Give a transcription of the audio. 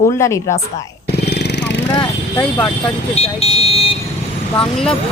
কল্যাণীর রাস্তায়। আমরা একটাই বার্তা দিতে চাইছি, বাংলা।